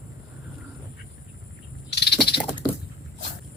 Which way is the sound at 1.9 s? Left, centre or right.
Left.